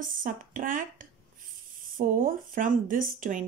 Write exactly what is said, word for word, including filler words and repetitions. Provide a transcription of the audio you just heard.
Subtract four from this twenty.